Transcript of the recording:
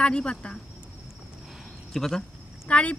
কারি পাতা। কি পাতা? কারি।